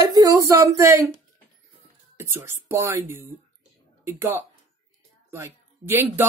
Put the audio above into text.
I feel something! It's your spine, dude. It got, like, yanked up.